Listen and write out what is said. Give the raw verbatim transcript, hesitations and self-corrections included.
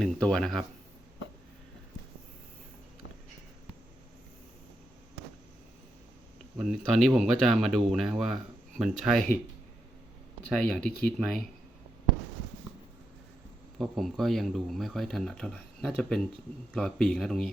หนึ่งตัวนะครับ วันนี้ตอนนี้ผมก็จะมาดูนะว่ามันใช่ ใช่อย่างที่คิดไหม เพราะผมก็ยังดูไม่ค่อยถนัดเท่าไหร่ น่าจะเป็นรอยปีกนะตรงนี้